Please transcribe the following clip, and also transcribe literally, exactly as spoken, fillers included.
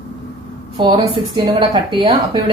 ഫോറും സിക്സ്റ്റീനും കൂടെ കട്ട് ചെയ്യാം. അപ്പൊ ഇവിടെ.